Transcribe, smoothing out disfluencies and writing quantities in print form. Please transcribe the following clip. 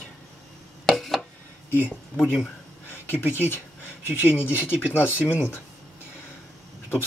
И будем кипятить в течение 10-15 минут, чтобы